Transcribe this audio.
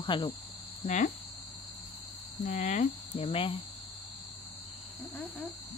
ค่ะลูกนะ นะ เดี๋ยวแม่